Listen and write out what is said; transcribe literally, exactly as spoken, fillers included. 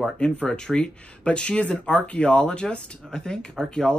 Are in for a treat. But she is an archaeologist, I think, archaeologist.